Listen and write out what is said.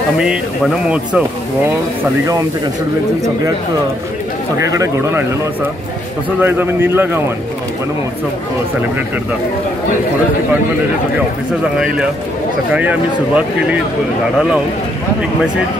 आमी वनमहोत्सव हो सालिगांव आमच्या कॉन्स्टिट्युएन्सीन सगळे कडेन घडोवन हाडलेलो आसा. तसोच आयज आमी निल्ला गांवान वनमहोत्सव सेलिब्रेट करता. फॉरेस्ट डिपार्टमेंटाचे सगळे ऑफिसर्स हांगा आयल्या. सकाळी आमी सुरवात केली झाडां लावन एक मॅसेज.